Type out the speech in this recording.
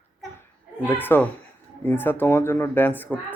দেখছো ইনসা তোমার জন্য ড্যান্স করতে।